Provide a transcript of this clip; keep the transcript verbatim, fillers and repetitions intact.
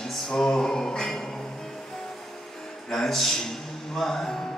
错，咱心愿。